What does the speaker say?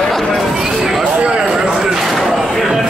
I feel like I.